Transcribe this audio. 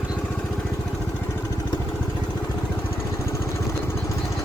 (no speech)